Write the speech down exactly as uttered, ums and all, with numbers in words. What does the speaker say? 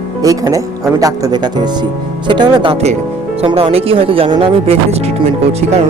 এইখানে আমি ডাক্তার দেখাতে এসেছি, সেটা হলো দাঁতের। তোমরা অনেকেই হয়তো জানো না, আমি ব্রেসেস ট্রিটমেন্ট করছি, কারণ।